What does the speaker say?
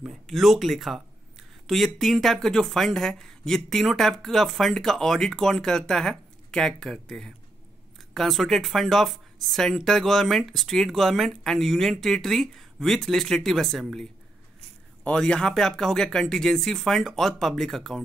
में, लोक लेखा। तो ये तीन टाइप का जो फंड है, ये तीनों टाइप का फंड का ऑडिट कौन करता है? कैग करते हैं। Consolidated fund of central government, state government and union territory with legislative assembly. और यहाँ पे आपका हो गया कंटीजेंसी फंड और पब्लिक अकाउंट।